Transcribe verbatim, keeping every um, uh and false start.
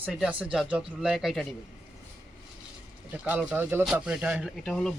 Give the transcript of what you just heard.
সাইডে আছে, যার যত লাগে কাইটা নেবেন। এটা কালোটা গেল, তারপরে এটা এটা হলো।